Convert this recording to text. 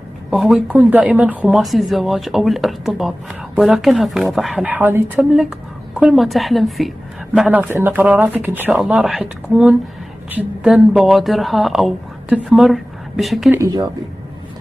وهو يكون دائما خماسي الزواج أو الارتباط، ولكنها في وضعها الحالي تملك كل ما تحلم فيه. معناته أن قراراتك إن شاء الله راح تكون جدا بوادرها أو تثمر بشكل إيجابي.